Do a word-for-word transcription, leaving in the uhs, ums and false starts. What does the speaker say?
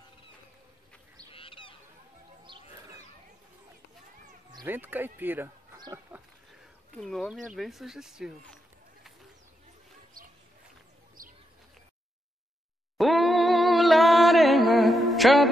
Vento Caipira. O nome é bem sugestivo. Ooh, Lordy, trouble.